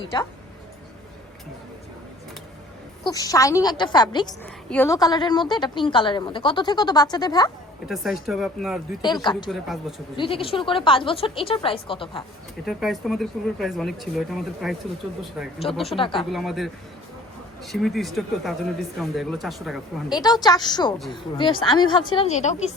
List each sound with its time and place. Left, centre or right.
3.0 s a woman's voice: centre
7.9 s speech: centre
9.2 s a woman's voice: centre
12.6 s speech: centre
16.0 s a woman's voice: centre
16.3 s speech: centre
20.1 s a woman's voice: centre